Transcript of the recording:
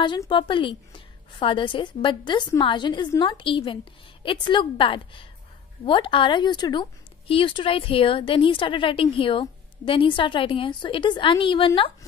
Margin properly. Father says, but this margin is not even. It's look bad. What Aarav used to do, he used to write here, then he started writing here, then he started writing here. So it is uneven now.